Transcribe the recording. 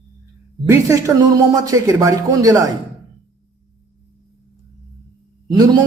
বীরশ্রেষ্ঠ নূর মোহাম্মদ শেখের বাড়ি কোন জেলায়? নূর।